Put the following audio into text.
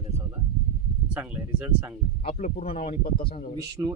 त्याचा चांगला आहे, रिझल्ट चांगला आहे. आपलं पूर्ण नाव आणि पत्ता सांगा बरं. विष्णू.